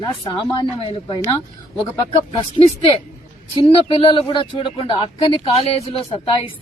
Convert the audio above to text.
సామాన్యమైన పైన ఒక పక్క ప్రశ్నిస్తే చిన్న పిల్లలు కూడా చూడకుండా అక్కని కాలేజీలో సతాయిస్తే.